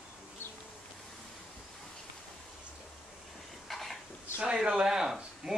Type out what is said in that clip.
Say it aloud. More.